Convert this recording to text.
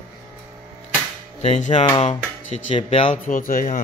等一下哦，姐姐不要做这样。